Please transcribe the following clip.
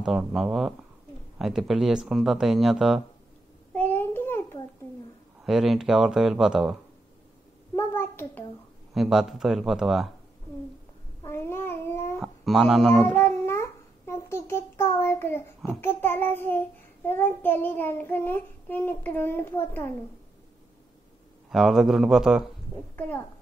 ఉంటున్నావు. అయితే పెళ్లి చేసుకున్న తర్వాత ఏం చేస్తావు? వేరే ఇంటికి వెళ్ళిపోతున్నా. వేరే ఇంటికి ఎవరితో వెళ్ళిపోతావు? మా భర్తతో. మీ భర్తతో వెళ్ళిపోతావా? అయినా మా నాన్న నాకు టికెట్ కావాలి కదా, టికెట్ ఎలా చేయాలో తెలియదు అనుకుని నేను ఇక్కడ ఉండిపోతాను. ఎవరి దగ్గర ఉండిపోతావు? ఇక్కడ.